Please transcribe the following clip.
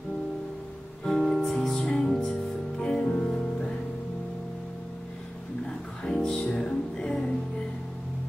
It takes strength to forgive, but I'm not quite sure I'm there yet.